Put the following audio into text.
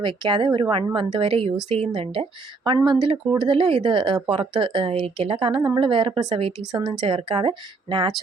വെക്കാതെ ഒരു 1 മന്ത് വരെ യൂസ് ചെയ്യുന്നുണ്ട്. 1 മന്തിൽ കൂടുതൽ ഇത് പുറത്ത് ഇരിക്കില്ല. കാരണം നമ്മൾ വേറെ പ്രിസർവേറ്റീവ്സ് ഒന്നും ചേർക്കാതെ.